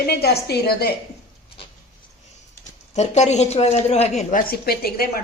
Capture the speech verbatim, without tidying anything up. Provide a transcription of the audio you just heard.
ಜಾಸ್ತಿ ಇರೋದೇ. ತರಕಾರಿ ಹೆಚ್ಚುವಾಗಾದರೂ ಹಾಗೆ ಅಲ್ವಾ, ಸಿಪ್ಪೆ ತೆಗೆದೇ.